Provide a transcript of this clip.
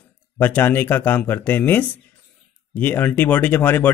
बचाने का काम करते हैं। मीन्स ये एंटीबॉडी जब हमारे बॉडी